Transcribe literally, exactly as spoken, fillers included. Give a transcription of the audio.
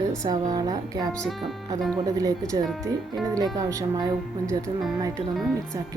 സവാള, ക്യാപ്സിക്കം അതും കൂടെ ഇതിലേക്ക് ചേർത്തി. പിന്നെ ഇതിലേക്ക് ആവശ്യമായ ഉപ്പും ചേർത്ത് നന്നായിട്ട് ഇതൊന്ന് മിക്സാക്കി.